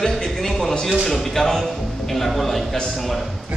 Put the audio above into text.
Que tienen conocidos que lo picaron en la cola y casi se mueren.